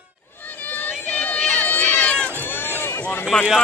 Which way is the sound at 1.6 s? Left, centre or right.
Left.